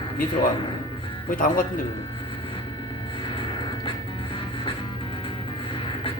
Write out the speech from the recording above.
밑으로 가는 거예요. 거의 다운 같은데, 그러면.